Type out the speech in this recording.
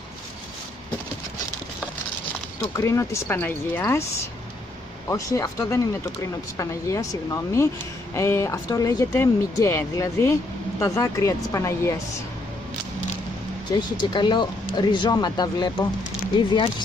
Το κρίνο της Παναγίας. Όχι, αυτό δεν είναι το κρίνο της Παναγίας, συγγνώμη. Αυτό λέγεται μιγκέ, δηλαδή τα δάκρυα της Παναγίας. Και έχει και καλό ριζώματα, βλέπω. Ήδη άρχισε.